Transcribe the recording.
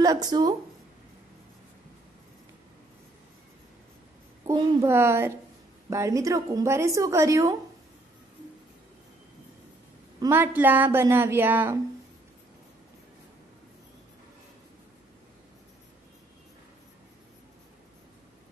લખશું? કુંભાર. બાળમિત્રો, કુંભારે શું કર્યું? માટલા બનાવ્યા.